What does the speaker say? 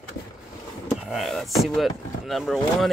All right, let's see what number one